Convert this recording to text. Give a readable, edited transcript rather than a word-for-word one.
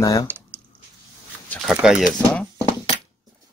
나요? 자, 가까이에서.